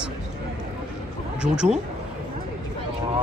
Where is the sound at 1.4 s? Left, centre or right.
Centre.